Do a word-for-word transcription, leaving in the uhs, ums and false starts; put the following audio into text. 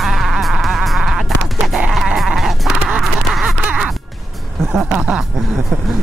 助けて。